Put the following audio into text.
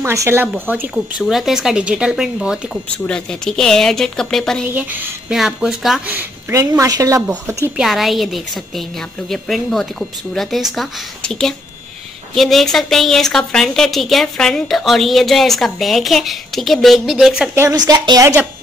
माशाल्लाह बहुत ही खूबसूरत है। इसका डिजिटल प्रिंट बहुत ही खूबसूरत है, ठीक है। एयरजेट कपड़े पर है ये। मैं आपको इसका प्रिंट माशाल्लाह बहुत ही प्यारा है, ये देख सकते हैं आप लोग। ये प्रिंट बहुत ही खूबसूरत है इसका, ठीक है। ये देख सकते हैं ये इसका फ्रंट है, ठीक है, फ्रंट, और ये जो है इसका बैक है, ठीक है। बैक भी देख सकते हैं। और इसका एयर जब